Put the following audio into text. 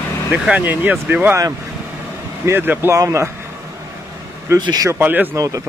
Дыхание не сбиваем, медленно, плавно. Плюс еще полезно вот это.